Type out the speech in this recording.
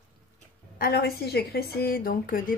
Alors ici j'ai graissé donc des